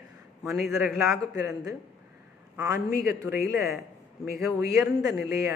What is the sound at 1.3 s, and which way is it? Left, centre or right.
Speech, centre.